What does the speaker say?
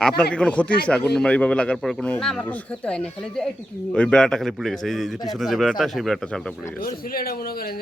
আপনার কি কোনো ক্ষতি হয়েছে আগুন মানে এইভাবে লাগার পরে কোনো? না, আমার কোনো ক্ষতি হয় না, খালি যে এইটুকু। ওই বেড়াটা খালি পুড়ে গেছে, এই যে পিছনে যে বেড়াটা, সেই বেড়াটা চালটা পুড়ে গেছে।